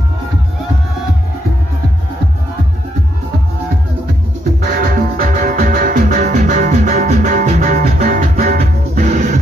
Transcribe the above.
(no speech)